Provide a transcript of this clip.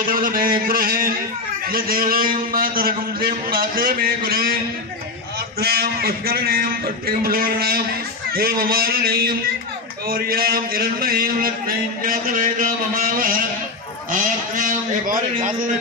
మే గృహే దేవీం మాతరకం శ్రీం మాతే మే కులే ఆర్ద్రాం పుష్కరణీం పుష్టిం సువర్ణాం హేమమాలినీం గౌర్యాం హిరణ్మయీం లక్ష్మీం జాతవేదో మమావహ ఆర్ద్రాం.